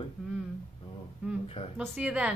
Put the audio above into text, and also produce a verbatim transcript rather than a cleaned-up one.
Mm. Oh, Mm. okay. We'll see you then.